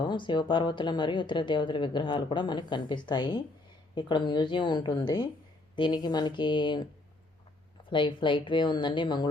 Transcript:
శివపార్వతుల మరియు ఇతర దేవతల విగ్రహాలు కూడా మనకి కనిపిస్తాయి. ఇక్కడ మ్యూజియం ఉంటుంది. దీనికి మనకి ఫ్లైట్ వే ఉందండి.